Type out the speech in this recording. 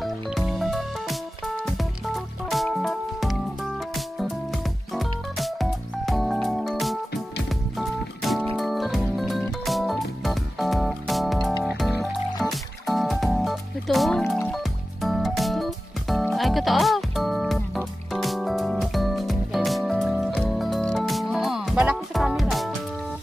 Ito. Ito. Ay, ito, oh. Oo. Balak ko sa camera.